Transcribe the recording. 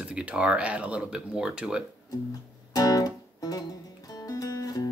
The guitar, add a little bit more to it.